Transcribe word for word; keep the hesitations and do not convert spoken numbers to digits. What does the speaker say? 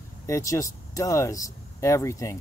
It just does everything.